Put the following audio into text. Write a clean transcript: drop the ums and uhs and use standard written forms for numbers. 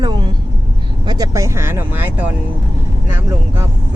ลง ว่าจะไปหาหน่อไม้ตอน น้ำลงก็